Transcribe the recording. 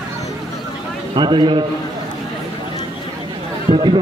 आज यो प्रतिभा।